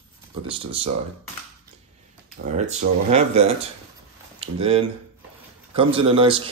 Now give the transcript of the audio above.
Put this to the side. All right, so I'll have that. And then comes in a nice